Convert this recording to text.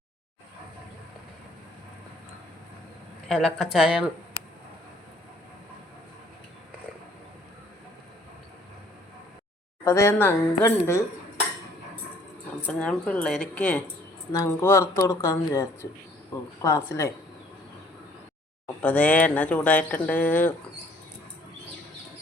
ഏലക്കച്ചായാണ്. അപ്പം അതേ നങ്കുണ്ട്. അപ്പം ഞാൻ പിള്ളേർക്ക് നങ്ക് വറുത്ത് കൊടുക്കാമെന്ന് വിചാരിച്ചു ക്ലാസ്സിലെ. അപ്പം അതേ എണ്ണ ചൂടായിട്ടുണ്ട്.